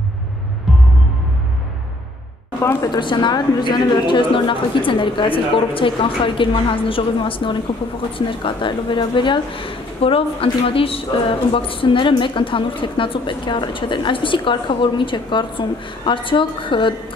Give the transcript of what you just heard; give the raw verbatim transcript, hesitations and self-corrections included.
Պարոն Պետրոսյան, Արարատ Միրզոյանը վերջերս նոր նախագիծ է ներկայացրել կոռուպցիայի կանխարգելման հանձնաժողովի մասին օրենքում փոփոխություններ կատարելու վերաբերյալ, որով ընդդիմադիր խմբակցությունները մեկ ընդհանուր թեկնածու պետք է առաջադրեն։ Այսպիսի կարգավորում ինչ եք կարծում, արդյոք